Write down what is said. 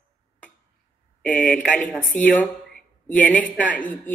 El cáliz vacío. Y en esta, y